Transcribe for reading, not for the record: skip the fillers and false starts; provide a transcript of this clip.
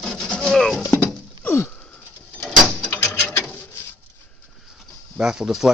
Baffle deflector.